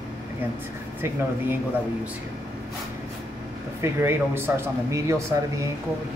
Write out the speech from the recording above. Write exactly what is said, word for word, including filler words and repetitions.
Again, take note of the angle that we use here. The figure eight always starts on the medial side of the ankle.